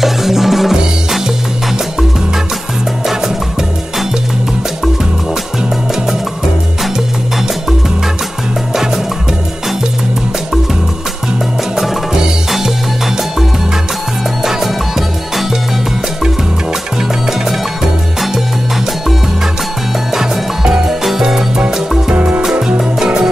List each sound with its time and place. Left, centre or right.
0.0 s music: centre
11.7 s music: centre
14.4 s music: centre
20.2 s music: centre
22.1 s music: right
22.4 s music: centre